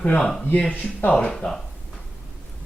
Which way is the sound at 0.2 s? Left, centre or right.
Centre.